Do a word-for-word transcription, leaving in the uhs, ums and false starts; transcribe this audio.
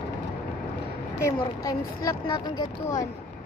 Okay, more time slot na itong gatuhan.